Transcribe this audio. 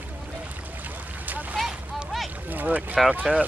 Oh, look, cow cat.